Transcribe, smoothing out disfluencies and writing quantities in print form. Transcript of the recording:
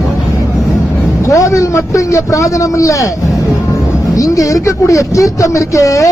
கோவில் மட்டும் இங்க பிரார்த்தனம் இல்ல, இங்க இருக்கக்கூடிய தீர்த்தம் இருக்கே.